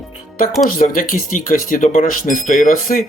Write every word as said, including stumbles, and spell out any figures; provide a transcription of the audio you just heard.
Також завдяки стійкості до борошнистої роси.